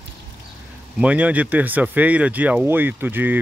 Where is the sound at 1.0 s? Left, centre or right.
Right.